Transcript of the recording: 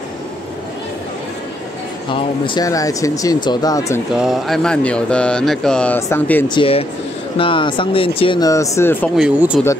好，我们现在来前进，走到整个爱曼纽的那个商店街。那商店街呢是风雨无阻的。